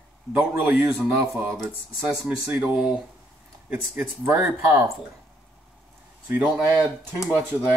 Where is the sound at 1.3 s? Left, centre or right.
Centre.